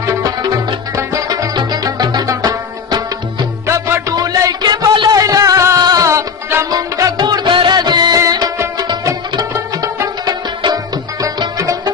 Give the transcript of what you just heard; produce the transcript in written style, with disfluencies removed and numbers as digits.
ته په ټولۍ کې به لیلا زمونږ کور ته راځې.